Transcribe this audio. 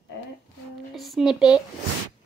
Snip it.